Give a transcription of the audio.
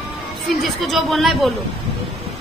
फिर जिसको जो बोलना है बोलो।